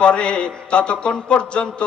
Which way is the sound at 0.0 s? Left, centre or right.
Left.